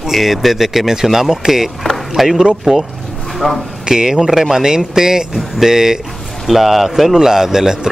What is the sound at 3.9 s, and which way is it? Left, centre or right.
Speech, centre.